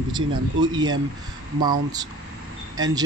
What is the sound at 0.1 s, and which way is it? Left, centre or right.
Speech, centre.